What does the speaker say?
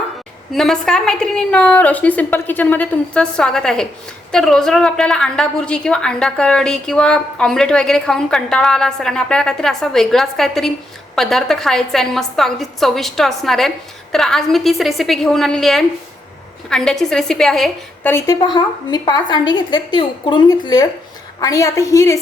नमस्कार मैत्रिणींनो, रोशनी सिंपल किचनमध्ये तुमचं स्वागत आहे. तर रोज रोज आपल्याला अंडा भुर्जी किंवा अंडा कढी किंवा ऑमलेट वगैरे खाऊन कंटाळा आला असेल आणि आपल्याला काहीतरी असा वेगळाच काहीतरी पदार्थ खायचा आहे आणि मस्त अगदी चविष्ट असणार आहे, तर आज मी तीच रेसिपी घेऊन आलेली आहे. अंड्याचीच रेसिपी आहे. तर इथे पहा, मी 5 अंडी घेतलेत, ती उकडून घेतले आणि आता ही रेसिपी.